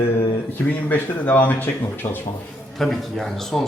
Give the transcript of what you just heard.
2025'te de devam edecek mi bu çalışmalar? Tabii ki yani son.